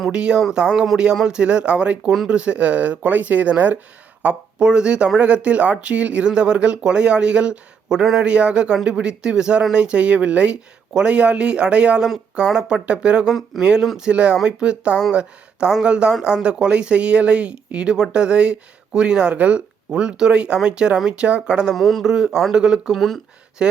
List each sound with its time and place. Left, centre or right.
0.1 s speech: centre
8.2 s speech: centre
21.7 s speech: centre
22.0 s speech: centre
23.0 s speech: centre
23.6 s a sound: centre